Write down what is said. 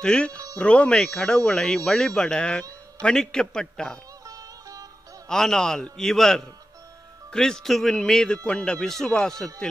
ரோமை கடவுளை வழிபட பணிக்கப்பட்டார். ஆனால் இவர் கிறிஸ்துவின் மீது கொண்ட விசுவாசத்தில்